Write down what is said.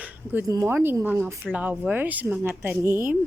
Good morning, mga flowers, mga tanim.